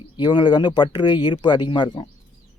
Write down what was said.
இவங்களுக்கு வந்து பற்று ஈர்ப்பு அதிகமாக இருக்கும்.